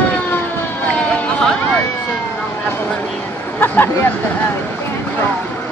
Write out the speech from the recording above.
We have the.